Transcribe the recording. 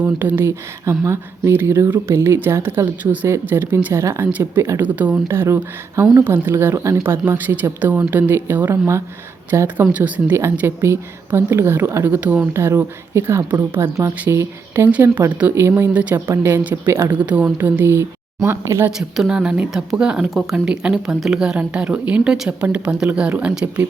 ఉంటుంది. అమ్మ, వీరిరువురు పెళ్ళి జాతకాలు చూసే జరిపించారా అని చెప్పి అడుగుతూ ఉంటారు. అవును పంతులు గారు అని పద్మాక్షి చెప్తూ ఉంటుంది. ఎవరమ్మా జాతకం చూసింది అని చెప్పి పంతులు గారు అడుగుతూ ఉంటారు. ఇక అప్పుడు పద్మాక్షి టెన్షన్ పడుతూ ఏమైందో చెప్పండి అని చెప్పి అడుగుతూ ఉంటుంది. మా ఇలా చెప్తున్నానని తప్పుగా అనుకోకండి అని పంతులు గారు అంటారు. ఏంటో చెప్పండి పంతులు గారు అని చెప్పి.